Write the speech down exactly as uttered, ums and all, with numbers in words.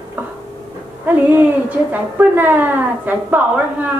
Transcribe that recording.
哦，那里这再笨啊，再饱了哈。